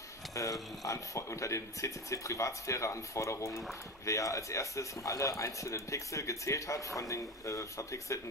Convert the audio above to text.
Unter den CCC-Privatsphäre-Anforderungen, wer als erstes alle einzelnen Pixel gezählt hat von den verpixelten.